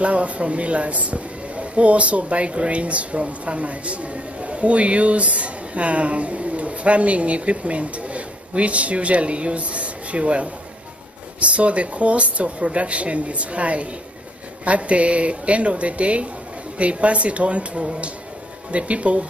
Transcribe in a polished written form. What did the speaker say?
Flour from millers, who also buy grains from farmers, who use farming equipment which usually use fuel. So the cost of production is high. At the end of the day, they pass it on to the people who